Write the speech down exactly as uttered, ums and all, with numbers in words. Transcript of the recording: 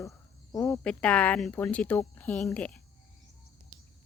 โอ้เป็นตาลฝนสิตกแฮงแท้.